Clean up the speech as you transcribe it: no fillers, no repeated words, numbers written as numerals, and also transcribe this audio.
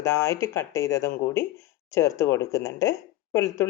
ചെറുതായിട്ട് കട്ട് ചെയ്തതും കൂടി ചേർത്ത് കൊടുക്കുന്നുണ്ട്. വെളുത്തുള്ളി.